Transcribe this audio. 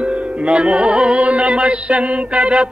ನಮೋ ನಮಃ Shankara.